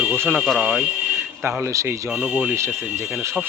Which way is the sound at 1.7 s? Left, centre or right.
Right.